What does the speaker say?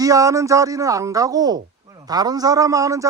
이 아는 자리는 안 가고 다른 사람 아는 자리.